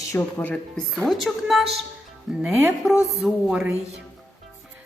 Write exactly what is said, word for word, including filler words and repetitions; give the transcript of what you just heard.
Що пісочок наш непрозорий.